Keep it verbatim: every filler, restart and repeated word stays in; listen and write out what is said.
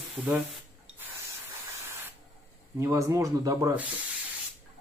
Куда невозможно добраться.